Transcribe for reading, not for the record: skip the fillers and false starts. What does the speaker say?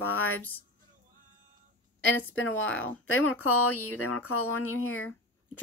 Vibes. And it's been a while. They want to call you. They want to call on you here.